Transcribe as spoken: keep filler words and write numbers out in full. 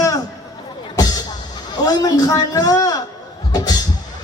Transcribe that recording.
โอ้ยมันคันนะ